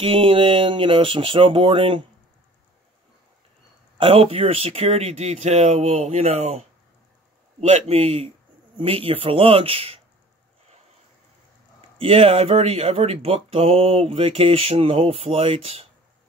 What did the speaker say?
Skiing in, you know, some snowboarding. I hope your security detail will, you know, let me meet you for lunch. Yeah, I've already booked the whole vacation, the whole flight.